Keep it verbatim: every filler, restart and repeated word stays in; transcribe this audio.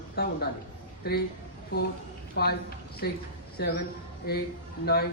ఉండాలి. Three four five six seven eight nine.